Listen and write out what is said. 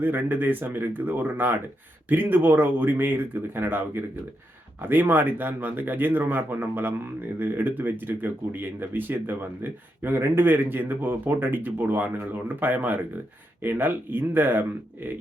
ரெண்டு தேசம் இருக்குது, ஒரு நாடு பிரிந்து போகிற உரிமை இருக்குது கனடாவுக்கு இருக்குது. அதே மாதிரி தான் வந்து கஜேந்திரகுமார் பொன்னம்பலம் இது எடுத்து வச்சிருக்கக்கூடிய இந்த விஷயத்தை வந்து இவங்க ரெண்டு பேரும் சேர்ந்து போட்டடிச்சு போடுவானுங்களோன்னு பயமாக இருக்குது. ஏனால் இந்த